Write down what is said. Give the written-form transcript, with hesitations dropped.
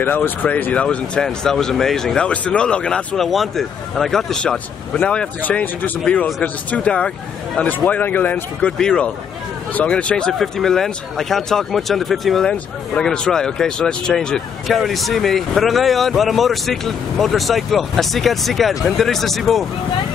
That was crazy, that was intense, that was amazing. That was Sinulog and that's what I wanted. And I got the shots. But now I have to change and do some B-roll because it's too dark and this wide angle lens for good B-roll. So I'm going to change the 50mm lens. I can't talk much on the 50mm lens, but I'm going to try, okay? So let's change it. Can't really see me. Pero ngayon, we're on a motorcycle. Asikad-sikad, nandiri sa Cebu.